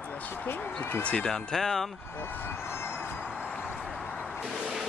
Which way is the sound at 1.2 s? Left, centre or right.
Centre.